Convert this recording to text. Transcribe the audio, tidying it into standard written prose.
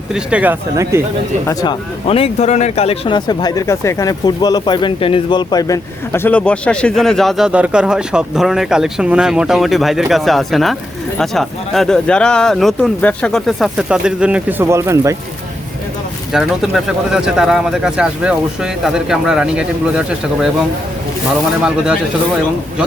30 টাকা আছে নাকি? আচ্ছা, অনেক ধরনের কালেকশন আছে ভাইদের কাছে। এখানে ফুটবলও পাইবেন, টেনিস বল পাইবেন। আসলে বর্ষার সিজনে যা যা দরকার হয় সব ধরনের কালেকশন মনে হয় মোটামুটি ভাইদের কাছে আছে না? আচ্ছা, যারা নতুন ব্যবসা করতে চাচ্ছে তাদের জন্য কিছু বলবেন ভাই? যারা নতুন ব্যবসা করতে যাচ্ছে তারা আমাদের কাছে আসবে, অবশ্যই তাদেরকে আমরা রানিং আইটেমগুলো দেওয়ার চেষ্টা করবো এবং ভালো মানের মালগুলো দেওয়ার চেষ্টা করবো এবং।